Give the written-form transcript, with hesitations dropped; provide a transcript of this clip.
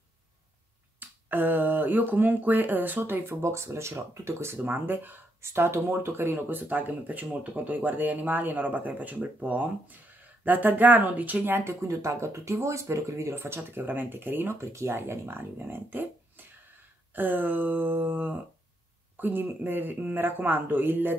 Io comunque sotto info box vi lascerò tutte queste domande. È stato molto carino questo tag, mi piace molto quanto riguarda gli animali, è una roba che mi piace un bel po'. Da taggare non dice niente, quindi io taggo a tutti voi, spero che il video lo facciate, che è veramente carino, per chi ha gli animali ovviamente. Quindi mi raccomando, il